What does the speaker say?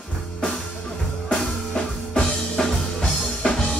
(no speech)